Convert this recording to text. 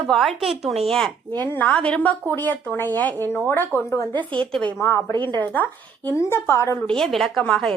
வாழ்க்கை துணையை, நான் விரும்பக்கூடிய துணையை என்னோட கொண்டு வந்து சேர்த்து வைமா அப்படின்றது தான் இந்த பாடலுடைய விளக்கமாக.